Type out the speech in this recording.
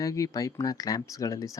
ಹಾಗಾಗಿ ಪೈಪ್ನ ಕ್ಲ್ಯಾಂಪ್ಸ್ಗಳಲ್ಲಿ.